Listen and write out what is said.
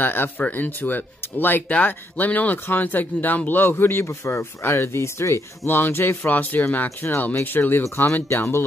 Effort into it like that. Let me know in the comment section down below, who do you prefer out of these three? Long J, Frosty, or Max Chanel? Make sure to leave a comment down below.